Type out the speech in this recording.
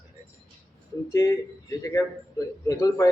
तुमचे हे जे काय प्रकल्प आहेत.